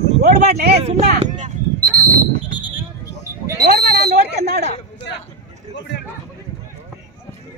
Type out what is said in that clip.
ಓಡ್ಬಾಡ್ಲೆ ಸುಮ್ಮನ ಓಡ್ಬೇಡ, ನೋಡ್ಕೊಂಡ್.